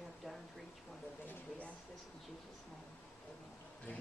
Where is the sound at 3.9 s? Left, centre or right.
Left.